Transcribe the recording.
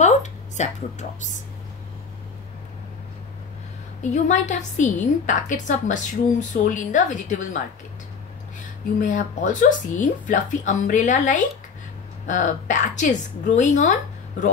About saprotrophs. You might have seen packets of mushrooms sold in the vegetable market. You may have also seen fluffy umbrella-like patches growing on